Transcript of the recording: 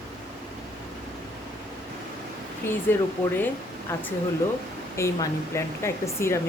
ফ্রিজের ওপরে আছে হলো এই মানি প্ল্যান্টটা, একটা সিরামিক।